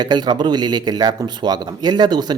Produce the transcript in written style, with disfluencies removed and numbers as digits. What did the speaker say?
Rubber വിലയിലേക്ക് എല്ലാവർക്കും സ്വാഗതം. എല്ലാ ദിവസവും.